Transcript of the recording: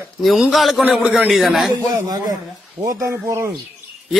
நீ உங்க ஆளுக்கு கொண்டு போய் கொடுக்க வேண்டியதானே? நாங்க போத்தானே போறோம்.